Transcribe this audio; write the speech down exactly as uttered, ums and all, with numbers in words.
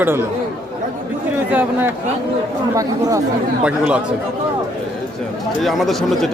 কটা হলো? বিক্রি হয়েছে আপনার একটা, বাকিগুলো আছে। বাকিগুলো আছে। আচ্ছা, এই আমাদের সামনে যেটা।